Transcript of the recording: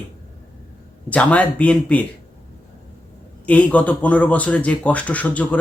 জামায়াত বিএনপির এই গত 15 বছরে যে কষ্ট সহ্য করে।